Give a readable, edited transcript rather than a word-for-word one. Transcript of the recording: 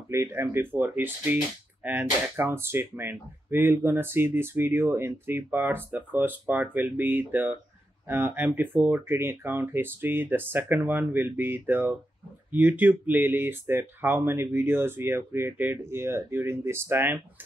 Complete MT4 history and the account statement. We will gonna see this video in three parts. The first part will be the MT4 trading account history. The second one will be the YouTube playlist, that how many videos we have created during this time.